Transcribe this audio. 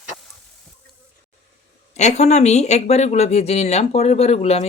এখন আমি একবারেগুলো ভেজে নিলাম, পরের বারেগুলো আমি